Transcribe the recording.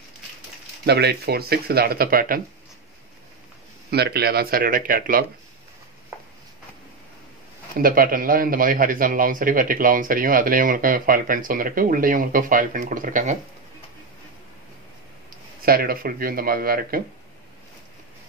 8846 இது அடுத்த பேட்டர்ன். இந்த இருக்கு இல்லையா, தான் சாரியோட கேட்லாக். இந்த பேட்டர்னில் இந்த மாதிரி ஹரிசானலாகவும் சரி வெர்டிக்கலாகவும் சரியும் அதுலேயும் உங்களுக்கு ஃபாயில் பிரிண்ட்ஸ் வந்துருக்கு. உள்ளேயும் உங்களுக்கு ஃபாயில் பிரிண்ட் கொடுத்துருக்காங்க. சாரியோட ஃபுல் வியூ இந்த மாதிரி தான் இருக்குது.